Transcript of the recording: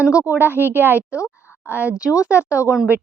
ನನಗೂ ಕೂಡ ಹೀಗೆ ಆಯಿತು. ಜ್ಯೂಸರ್ ತೊಗೊಂಡ್ಬಿಟ್ಟೆ.